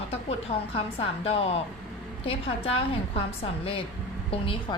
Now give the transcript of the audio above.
ตะกรุดทองคำ3ดอก เทพเจ้าแห่งความสำเร็จ องค์นี้ขอ